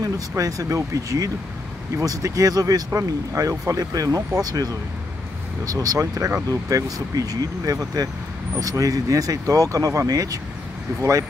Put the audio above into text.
Minutos para receber o pedido e você tem que resolver isso para mim. Aí eu falei para ele, não posso resolver. Eu sou só entregador, eu pego o seu pedido, levo até a sua residência e toca novamente. Eu vou lá e